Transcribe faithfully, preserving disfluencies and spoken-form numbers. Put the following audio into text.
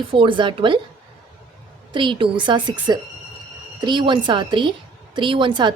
Fours are twelve, three twos are six, three ones are three, three ones are.